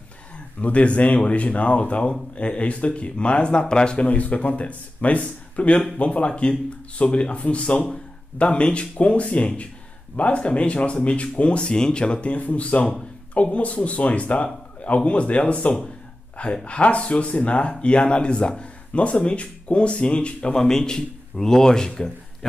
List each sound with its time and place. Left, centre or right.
0.6 s speech: left
4.0 s speech: left
20.5 s a man's voice: centre